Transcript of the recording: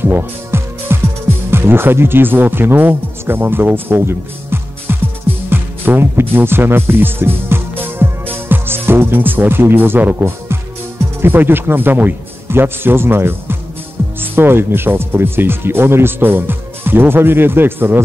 Шло. «Выходите из лодки, ну!» — скомандовал Сполдинг. Том поднялся на пристань. Сполдинг схватил его за руку. «Ты пойдешь к нам домой. Я все знаю». «Стой!» — вмешался полицейский. «Он арестован. Его фамилия Декстер.